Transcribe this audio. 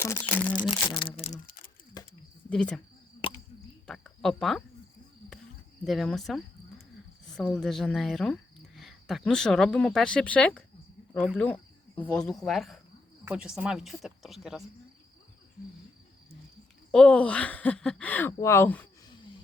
Сонце, що ніфіга не видно. Дивіться. Так, опа. Дивимося. Сол де Жанейро. Так, ну що, робимо перший пшик. Роблю воздух вверх. Хочу сама відчути трошки раз. О, вау!